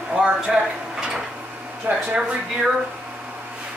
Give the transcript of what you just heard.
Our tech checks every gear.